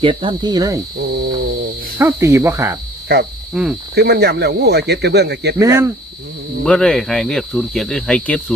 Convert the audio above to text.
7ทันทีเลย โอ้ เฮาตีบ่ขาด ครับ อืม คือมันย้ำแล้วงูกับเจ็ดกระเบื้องกับเจ็ด แม่น บ่ได้ให้เรียก07ให้70